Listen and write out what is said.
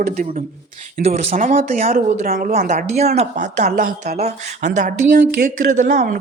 விடும். இந்த ஒரு சலவாத்தை யார் ஓதுறாங்களோ அந்த அடியானை பார்த்து அல்லாஹ் தாலா அந்த அடியான் கேட்குறதெல்லாம் அவனுக்கு.